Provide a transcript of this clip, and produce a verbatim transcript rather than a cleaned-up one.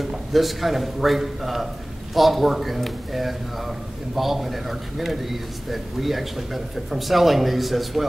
This kind of great uh, thought work and, and uh, involvement in our community is that we actually benefit from selling these as well.